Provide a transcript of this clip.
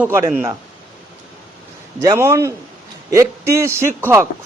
করেন না। যেমন একটি শিক্ষক।